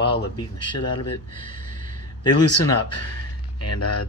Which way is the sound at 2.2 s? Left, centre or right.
Left.